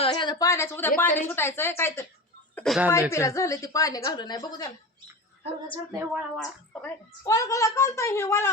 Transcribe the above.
ह्याचं पाण्याचं उद्या पाणी सुटायचंय काय तर. पायपीला झालं ते पाणी घालून नाही बघू त्याला. वळा वळा. वळगला कळतंय हे वळा.